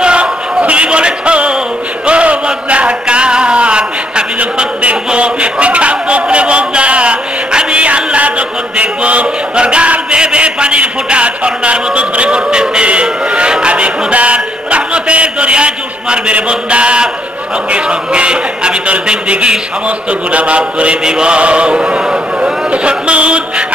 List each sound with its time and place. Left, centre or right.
0.0 s music: right
2.0 s a sound: right
4.4 s speech: right
17.6 s chant: right